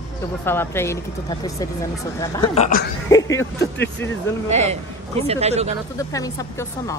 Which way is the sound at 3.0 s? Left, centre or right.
Centre.